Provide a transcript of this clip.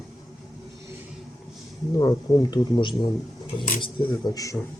Ну, акум тут можна розмістити, так що.